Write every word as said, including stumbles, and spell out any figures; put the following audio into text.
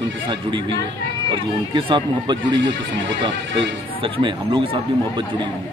उनके साथ जुड़ी हुई है और जो उनके साथ मोहब्बत जुड़ी हुई है तो संभवतः सच में हम लोगों के साथ भी मोहब्बत जुड़ी हुई है।